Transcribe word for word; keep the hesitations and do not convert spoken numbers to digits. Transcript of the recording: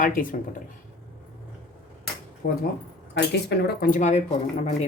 கால் teaspoon போட்டுடலாம், போதும். கால் teaspoon கூட கொஞ்சமாகவே போதும். நம்ம அந்த.